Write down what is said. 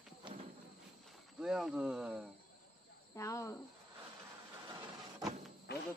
这样子，然后。这个。